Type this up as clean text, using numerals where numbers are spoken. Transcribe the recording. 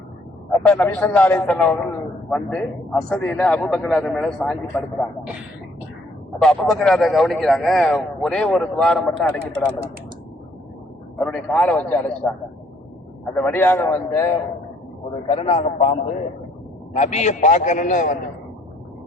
அப்ப நபி ஸல்லல்லாஹு அலைஹி வஸல்லம் அவர்கள் வந்து அசதியில அபூபக்கர் அதை மேல சாஞ்சி படுத்துறாங்க. அப்ப அபூபக்கர் அதை கவனிக்கிறாங்க, ஒரே ஒரு துவாரம் மட்டும் அடைக்கப்படாம இருக்கு. அவருடைய காலை வச்சு அடைச்சிட்டாங்க. அந்த வழியாக வந்த ஒரு கருணாக பாம்பு நபியை பார்க்கணும்னு வந்து.